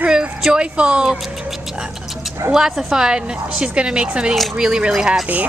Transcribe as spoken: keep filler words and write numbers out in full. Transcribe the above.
Proof, joyful, uh, lots of fun. She's gonna make somebody really, really happy.